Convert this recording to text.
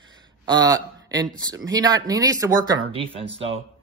And he needs to work on our defense, though.